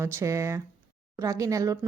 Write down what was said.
છે. રાગીના લોટનો.